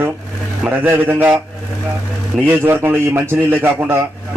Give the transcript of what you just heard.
మరి అదేవిధంగా నియోజకవర్గంలో ఈ మంచినీళ్ళే కాకుండా.